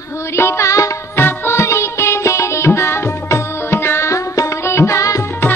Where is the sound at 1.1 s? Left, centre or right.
Left.